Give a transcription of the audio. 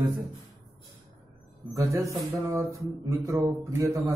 ગઝલ. ગઝલ શબ્દનો અર્થ મિત્રો પ્રિયતમા.